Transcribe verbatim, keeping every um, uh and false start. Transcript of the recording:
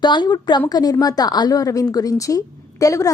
టాలీవుడ్ ప్రముఖ నిర్మాత అల్లు అరవింద్ గురించి తెలుగు.